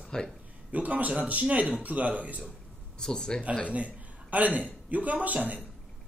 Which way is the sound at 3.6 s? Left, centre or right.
Right.